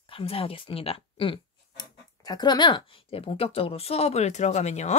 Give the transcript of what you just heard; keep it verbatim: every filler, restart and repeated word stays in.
감사하겠습니다. 음. 자, 그러면 이제 본격적으로 수업을 들어가면요.